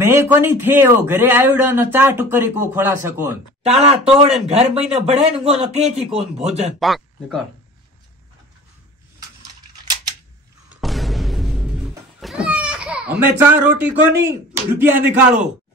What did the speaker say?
मैं कोनी थे हो, घरे आयोड़ा न चा टुकर को खोला सको। ताला तोड़ न घर मईने बड़े न वो न के थी कोन भोजन। निकाल। हमें चा रोटी कोनी, रुपया निकालो।